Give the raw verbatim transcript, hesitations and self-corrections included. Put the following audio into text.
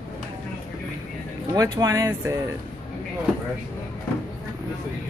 Which one is it?